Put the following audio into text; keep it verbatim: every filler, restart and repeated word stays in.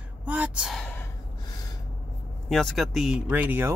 What? You also got the radio.